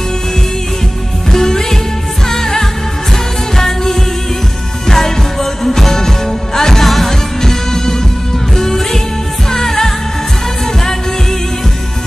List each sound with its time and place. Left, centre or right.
1.3 s music: centre